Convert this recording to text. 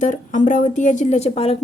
तर अमरावती या जिल्ह्याचे पालक.